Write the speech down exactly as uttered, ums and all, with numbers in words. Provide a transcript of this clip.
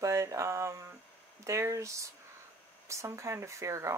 But, um, there's some kind of fear going